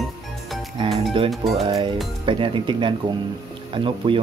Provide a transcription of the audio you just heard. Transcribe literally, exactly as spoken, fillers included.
And doon po ay pwede natin tignan kung ano po yung